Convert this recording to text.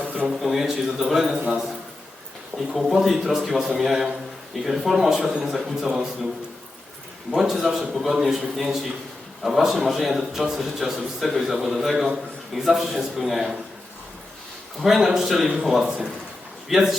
Którą wykonujecie, i zadowolenia z nas. Niech kłopoty i troski was omijają, niech reforma oświaty nie zakłóca wam snów. Bądźcie zawsze pogodni i uśmiechnięci, a wasze marzenia dotyczące życia osobistego i zawodowego niech zawsze się spełniają. Kochani nauczyciele i wychowawcy, wiedzcie,